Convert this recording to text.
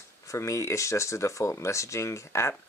For me, it's just the default messaging app.